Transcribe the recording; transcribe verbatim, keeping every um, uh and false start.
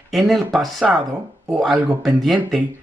En el pasado o algo pendiente.